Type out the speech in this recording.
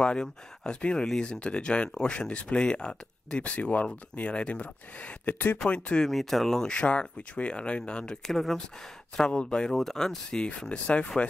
Aquarium has been released into the giant ocean display at Deep Sea World near Edinburgh. The 2.2 metre long shark, which weighed around 100 kilograms, travelled by road and sea from the southwest